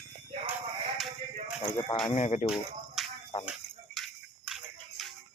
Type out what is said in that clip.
เราจะพาแม่ไปดู กัน